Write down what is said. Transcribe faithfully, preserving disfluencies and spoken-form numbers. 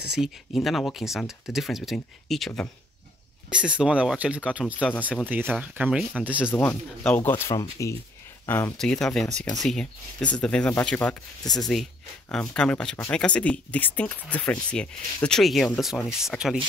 To see the internal workings and the difference between each of them. This is the one that we actually took out from two thousand seven Toyota Camry, and this is the one that we got from a um, Toyota Venza. As you can see here, this is the Venza battery pack, this is the um, Camry battery pack, and you can see the distinct difference here. The tray here on this one is actually